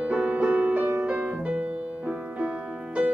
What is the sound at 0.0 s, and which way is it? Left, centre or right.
Music, right.